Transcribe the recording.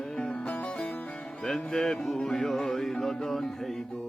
Ben de bu yayladan hey.